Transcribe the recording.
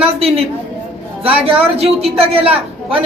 दिनीत जाग्यावर जीव तिथं गेला पण.